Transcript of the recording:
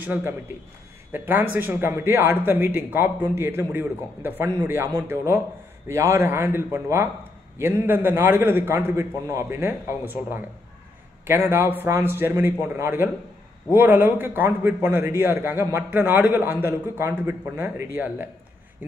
Committee. இந்த transitional committee அடுத்த meeting COP28 முடிவெடுக்கும். இந்த ஃபண்டுடைய அமௌண்ட் எவ்வளோ, இது யார் ஹேண்டில் பண்ணுவா, எந்தெந்த நாடுகள் இது கான்ட்ரிபியூட் பண்ணும் அப்படின்னு அவங்க சொல்கிறாங்க. கனடா, பிரான்ஸ், ஜெர்மனி போன்ற நாடுகள் ஓரளவுக்கு கான்ட்ரிபியூட் பண்ண ரெடியாக இருக்காங்க. மற்ற நாடுகள் அந்த அளவுக்கு கான்ட்ரிபியூட் பண்ண ரெடியாக இல்லை.